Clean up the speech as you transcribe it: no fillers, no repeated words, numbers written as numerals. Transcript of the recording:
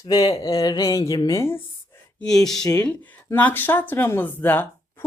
Ve rengimiz yeşil. Nakşatramızda.